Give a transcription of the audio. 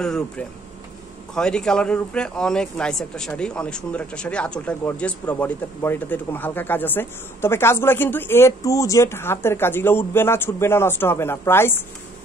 উপরে, খয়েরি কালারের উপরে অনেক নাইস একটা শাড়ি, অনেক সুন্দর একটা শাড়ি। আঁচলটা গর্জিয়াস, পুরো বডিটাতে এরকম হালকা কাজ আছে। তবে কাজগুলো কিন্তু A to Z হাতের কাজ, এগুলো উঠবে না, ছুটবে না, নষ্ট হবে না। প্রাইস